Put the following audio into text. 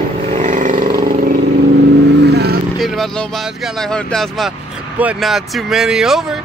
Nah, I'm kidding about the low mileage. Got like 100,000 miles, but not too many over.